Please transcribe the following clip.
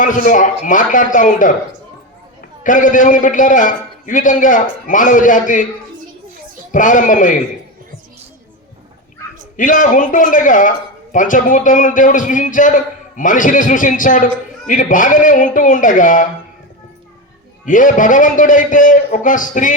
మనుషులు మాట్లాడుతూ ఉంటారు. కనుక దేవుని బిడ్డలారా, ఈ విధంగా మానవ జాతి ప్రారంభమైంది. ఇలా ఉంటూ ఉండగా పంచభూతమును దేవుడు సృష్టించాడు, మనిషిని సృష్టించాడు. ఇది బాగానే ఉంటూ ఉండగా ఏ భగవంతుడైతే ఒక స్త్రీ